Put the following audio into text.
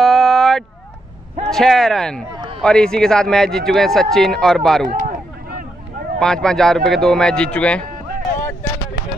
6 run. और इसी के साथ मैच जीत चुके हैं सचिन और बारू। 5-5 हजार रुपए के दो मैच जीत चुके हैं।